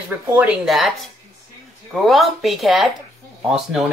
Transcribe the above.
Reporting that Grumpy Cat, also known